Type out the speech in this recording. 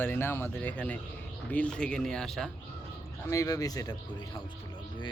পারি না, আমাদের এখানে বিল থেকে নিয়ে আসা। আমি এইভাবেই সেট আপ করি হাউসগুলো।